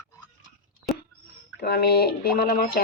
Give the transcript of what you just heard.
তো আমি ডিমওয়ালা মাছ।